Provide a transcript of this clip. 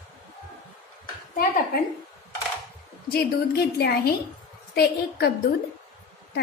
त्यात आपण जे दूध घेतले आहे ते 1 कप दूध.